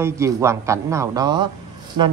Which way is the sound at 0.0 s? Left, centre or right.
Centre.